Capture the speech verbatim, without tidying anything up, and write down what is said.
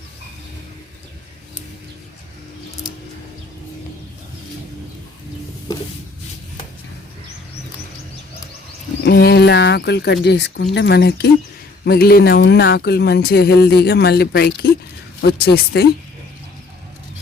ఇలా ఆకులు కట్ చేసుకుంటే మనకి మిగిలిన ఉన్న ఆకులు మంచిగా హెల్తీగా మళ్ళీ పైకి వచ్చేస్తాయి.